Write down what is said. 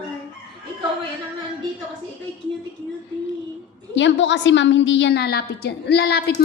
Ikaw ngayon ang nandito kasi ikaw cutie cutie. Yan po kasi ma'am, hindi yan nalapit yan. Lalapit.